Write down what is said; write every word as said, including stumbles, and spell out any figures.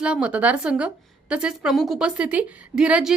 मतदारसंघ. तसेच प्रमुख उपस्थिती धीरजजी.